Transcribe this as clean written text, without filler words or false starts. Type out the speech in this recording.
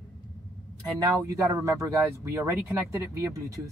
And now you got to remember, guys, we already connected it via Bluetooth.